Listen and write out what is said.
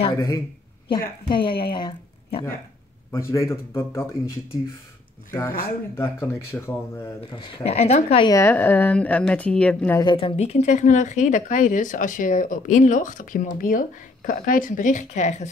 Ga je erheen. Ja. Want je weet dat dat initiatief, daar kan ik ze gewoon daar kan ik ze krijgen. Ja, en dan kan je met die, nou, dat heet dan beacon technologie, daar kan je dus als je op inlogt op je mobiel, kan je dus een berichtje krijgen.